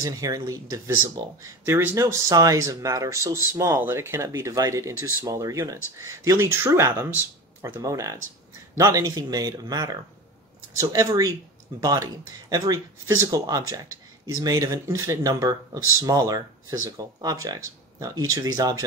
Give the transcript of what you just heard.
Inherently divisible. There is no size of matter so small that it cannot be divided into smaller units. The only true atoms are the monads, not anything made of matter. So every body, every physical object, is made of an infinite number of smaller physical objects. Now, each of these objects